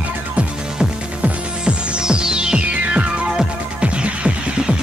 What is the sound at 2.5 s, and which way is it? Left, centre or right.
Music, right.